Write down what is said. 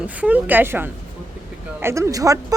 Full cash on, একদম ঝটপট।